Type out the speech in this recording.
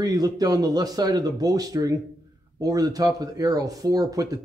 Three, look down the left side of the bowstring over the top of the arrow. Four, put the